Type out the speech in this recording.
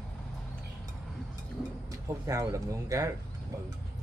Phút sau làm luôn cá bự.